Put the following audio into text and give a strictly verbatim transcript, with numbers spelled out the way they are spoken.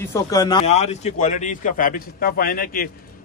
सौ का नाम यार, इसकी क्वालिटी, इसका फैब्रिक इतना फाइन है कि।